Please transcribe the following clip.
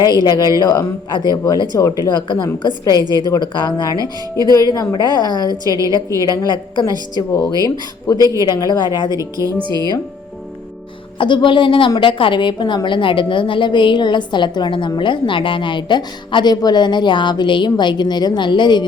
ഇലകളിലോ അതേപോലെ ചോട്ടിലോ ഒക്കെ നമുക്ക് സ്പ്രേ ചെയ്ത് കൊടുക്കാവുന്നതാണ്. ഇതുവഴി നമ്മുടെ ചെടിയിലെ കീടങ്ങളൊക്കെ നശിച്ചു പോവുകയും പുതിയ കീടങ്ങൾ വരാതിരിക്കുകയും ചെയ്യും. അതുപോലെ തന്നെ നമ്മുടെ കറിവേപ്പ് നമ്മൾ നടുന്നത് നല്ല വെയിലുള്ള സ്ഥലത്ത് വേണം നമ്മൾ നടാനായിട്ട്. അതേപോലെ തന്നെ രാവിലെയും വൈകുന്നേരവും നല്ല രീതിയിൽ.